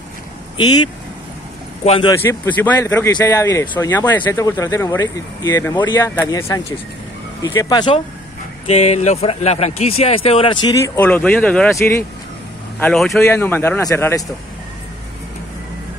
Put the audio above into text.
Y cuando pusimos el letrero que dice allá, mire, soñamos el Centro Cultural de Memoria y de Memoria Daniel Sánchez. ¿Y qué pasó? Que la franquicia de este Dollar City o los dueños del Dollar City a los 8 días nos mandaron a cerrar esto.